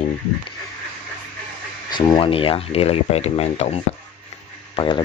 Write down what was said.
Semua nih ya, dia lagi pada main tak umpet pakai.